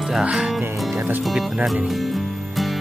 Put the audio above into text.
Nah, ini di atas bukit benar ini.